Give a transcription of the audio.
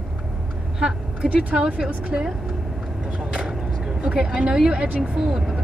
Could you tell if it was clear? That's what I was going to go. Okay, I know you're edging forward, but the